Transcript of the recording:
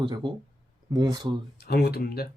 되고 몬스터도 돼. 아무것도 없는데?